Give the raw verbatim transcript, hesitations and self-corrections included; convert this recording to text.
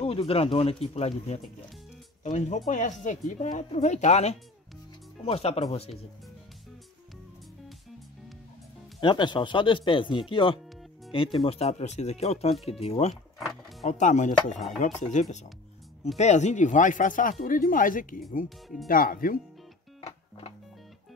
Tudo grandona aqui por lá de dentro aqui, ó. Então a gente vai apanhar essas aqui para aproveitar, né? Vou mostrar para vocês aqui. É, pessoal, só desse pezinho aqui, ó. Que a gente tem que mostrar para vocês aqui, ó, o tanto que deu, ó. Olha o tamanho dessas vagens, ó, pra vocês verem, pessoal. Um pezinho de vagem faz fartura demais aqui, viu? E dá, viu?